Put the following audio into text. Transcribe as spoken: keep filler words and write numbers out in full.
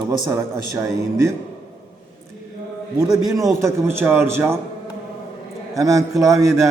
Basarak aşağıya indim. Burada bir nolu takımı çağıracağım. Hemen klavyeden.